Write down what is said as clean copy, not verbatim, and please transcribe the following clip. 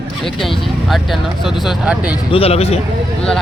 81986788. दुधाला कशी आहे? दुधाला.